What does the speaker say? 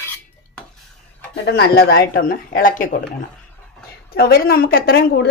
എന്നിട്ട് നല്ലതായിട്ടൊന്ന് ഇളക്കി കൊടുക്കണം. ചവ്വരി നമുക്ക് എത്രയും കൂടുതൽ